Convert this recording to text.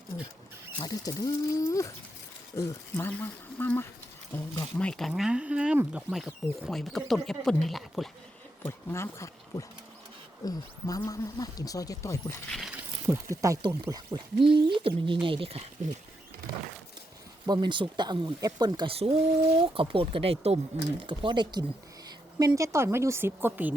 เออ มาเด้อจ้ะเด้อ เออ มา มา มา มา เออ ดอกไม้ก็งาม ดอกไม้ก็ปลูกห้อยไว้กับต้นแอปเปิ้ลนี่แหละ พุ้นล่ะ พุ้นล่ะ งามคัก พุ้นล่ะ เออ มา มา มา มา กินซอยยายต้อย พุ้นล่ะ พุ้นล่ะ อยู่ใต้ต้น พุ้นล่ะ พุ้นล่ะ นี่ต้นใหญ่ๆ เด้อค่ะ เออ บ่แม่นสุกแต่องุ่น แอปเปิ้ลก็สุก ข้าวโพดก็ได้ต้ม ก็พอได้กิน แม่นยายต้อยมาอยู่ 10 กว่าปี